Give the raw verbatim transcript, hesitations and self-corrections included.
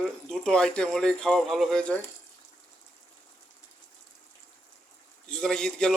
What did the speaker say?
দুটো আইটেম হলেই খাওয়া ভালো হয়ে যায়। কিছুদিন আগে ঈদ গেল।